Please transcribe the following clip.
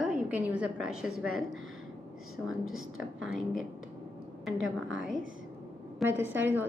You can use a brush as well. So I'm just applying it under my eyes. My this side is